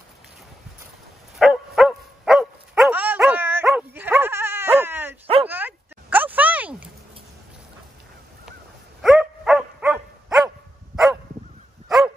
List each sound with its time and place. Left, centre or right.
1.4 s dog: centre
5.2 s bow-wow: right
5.5 s a sound: centre
9.0 s dog: centre